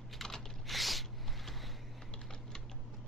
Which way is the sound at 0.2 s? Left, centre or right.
Centre.